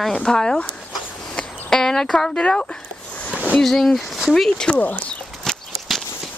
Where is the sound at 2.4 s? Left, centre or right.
Centre.